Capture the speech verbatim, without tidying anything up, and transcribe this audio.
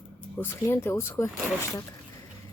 Uschnięty, uschły, jakoś tak.